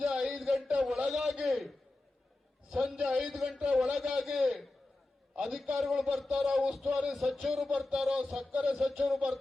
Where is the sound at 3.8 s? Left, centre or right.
Centre.